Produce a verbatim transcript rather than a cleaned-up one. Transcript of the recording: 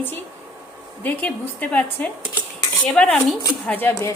দেখে বুঝতে পারছেন। এবার আমি ভাজা।